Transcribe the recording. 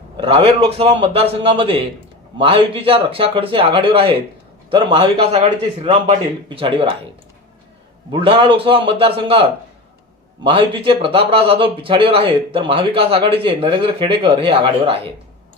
रावेर लोकसभा मतदारसंघामध्ये महायुतीच्या रक्षा खडसे आघाडीवर आहेत, तर महाविकास आघाडीचे श्रीराम पाटील पिछाडीवर आहेत. बुलढाणा लोकसभा मतदारसंघात महायुतीचे प्रतापराव जाधव पिछाडीवर आहेत, तर महाविकास आघाडीचे नरेंद्र खेडेकर हे आघाडीवर आहेत.